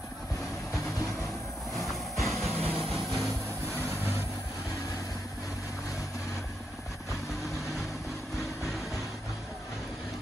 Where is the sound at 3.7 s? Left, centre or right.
Right.